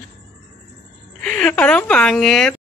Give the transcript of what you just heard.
Parang pangit.